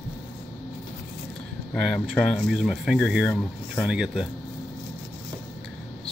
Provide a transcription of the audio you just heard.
All right, I'm using my finger here. I'm trying to get the